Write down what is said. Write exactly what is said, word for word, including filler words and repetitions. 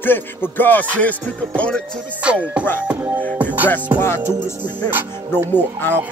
Dead, but God said, speak upon it till the song cry. And that's why I do this with him. No more. I'll